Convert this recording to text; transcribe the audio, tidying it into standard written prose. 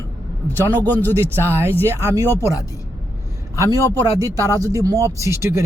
জনগণ যদি চায় যে আমি অপরাধী, তারা যদি মব সৃষ্টি করে।